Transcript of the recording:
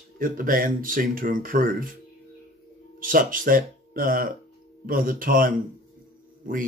The band seemed to improve, such that by the time we